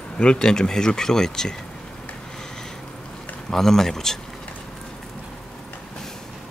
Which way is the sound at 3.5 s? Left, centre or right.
Centre.